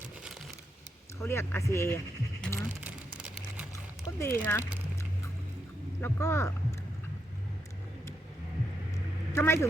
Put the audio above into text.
เขาเรียก RCA นะ ก็ดีนะ แล้วก็ ทำไมถึง